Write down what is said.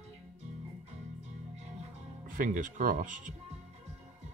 Fingers crossed.